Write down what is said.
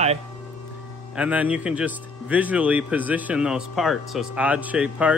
And then you can just visually position those parts, those odd shaped parts.